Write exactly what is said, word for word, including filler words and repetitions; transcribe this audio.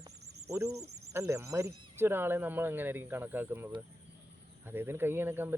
ഒരു അല്ലേ, മരിച്ച ഒരാളെ നമ്മൾ എങ്ങനെയായിരിക്കും കണക്കാക്കുന്നത്? അദ്ദേഹത്തിന് കൈ അനക്കാൻ.